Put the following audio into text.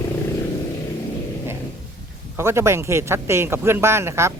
เนี่ย เขาก็จะแบ่งเขตชัดเจนกับเพื่อนบ้านนะครับ